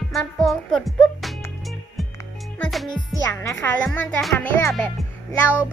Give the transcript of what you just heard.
มันปรากฏปุ๊บ มันจะมีเสียงนะคะ แล้วมันจะทำให้แบบเรา